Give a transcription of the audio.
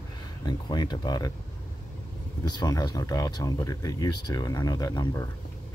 and quaint about it. This phone has no dial tone, but it used to, and I know that number.